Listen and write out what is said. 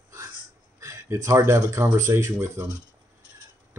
It's hard to have a conversation with them.